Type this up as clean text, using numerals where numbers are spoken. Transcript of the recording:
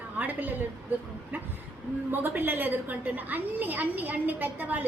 ఆడపిల్లలు ఎదుర్కొంటున్న, మగపిల్లలు ఎదుర్కొంటున్న అన్ని అన్ని అన్ని పెద్దవాళ్ళు.